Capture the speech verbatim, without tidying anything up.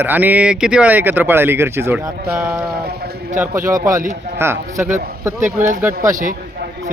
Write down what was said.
आणि किती वेळा एकत्र पळाली घरची जोड? आता चार पाच वेळा पळाली. हां. सगळे प्रत्येक वेळेस गटपाशे.